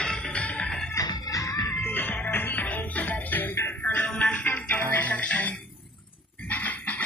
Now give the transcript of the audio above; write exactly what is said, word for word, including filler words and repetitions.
I don't need introduction. Follow my simple instruction.